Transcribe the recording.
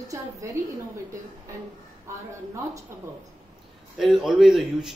Which are very innovative and are a notch above. There is always a huge